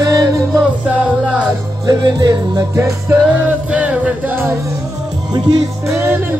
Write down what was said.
Spending most our lives living in the gangster's paradise. We keep spending.